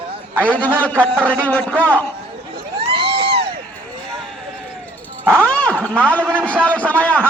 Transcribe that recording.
5,000 కట్ట రెడీ పెట్టుకో. 4 నిమిషాల సమయం.